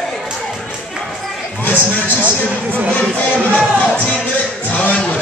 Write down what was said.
This match is scheduled for one fall with a 15-minute time limit.